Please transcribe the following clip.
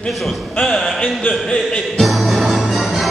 Même chose. 1, 1, 2, et.